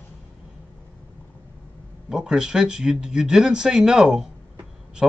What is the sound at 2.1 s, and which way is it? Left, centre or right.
A man's voice, centre.